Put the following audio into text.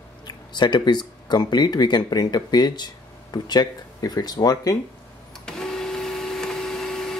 Setup is complete. We can print a page to check if it's working.